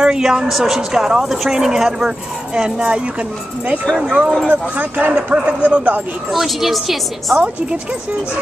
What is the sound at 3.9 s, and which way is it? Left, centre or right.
Speech, centre.